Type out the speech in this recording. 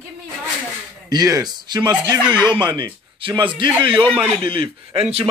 Give me my money then. Yes, she must give you your money. She must give you your money, believe. And she